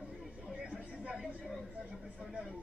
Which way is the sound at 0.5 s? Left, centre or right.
Right.